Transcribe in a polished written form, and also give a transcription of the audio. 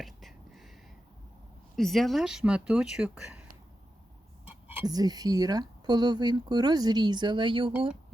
Взяла шматочок зефіра, половинку, розрізала його.